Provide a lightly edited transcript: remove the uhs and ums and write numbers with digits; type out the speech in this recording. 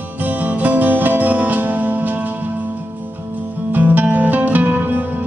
(no speech)